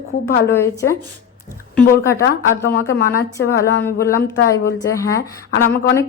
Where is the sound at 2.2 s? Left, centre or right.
Left.